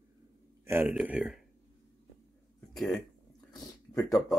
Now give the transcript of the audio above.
additive here. Okay, picked up the